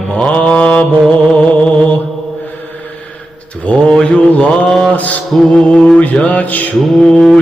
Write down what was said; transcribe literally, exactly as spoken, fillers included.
Мамо, твою ласку я чую.